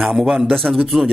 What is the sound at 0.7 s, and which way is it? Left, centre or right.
Speech, right.